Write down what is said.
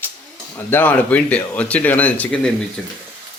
మధ్యాహ్నం ఆడ పోయింటే వచ్చింటే కన్నా నేను చికెన్ తినిపించింది.